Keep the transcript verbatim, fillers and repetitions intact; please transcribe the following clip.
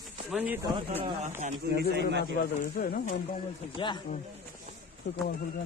मन्दिर त हो, तर यहाँ चाहिँ पुरा माथि बाटो रहेछ होइन। त्यो कमल फुल।